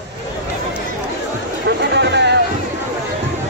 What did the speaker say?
कुछ ही देर में।